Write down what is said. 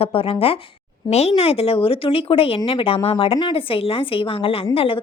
போகிறேங்க. மெயினாக இதில் ஒரு துளி கூட எண்ணெய் விடாமல் வடநாடு சைட்லாம் செய்வாங்கள்ல, அந்த அளவுக்கு.